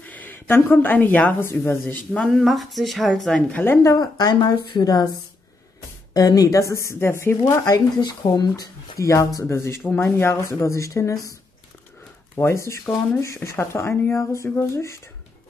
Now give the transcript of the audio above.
Dann kommt eine Jahresübersicht. Man macht sich halt seinen Kalender einmal für das, nee, das ist der Februar. Eigentlich kommt die Jahresübersicht. Wo meine Jahresübersicht hin ist, weiß ich gar nicht. Ich hatte eine Jahresübersicht.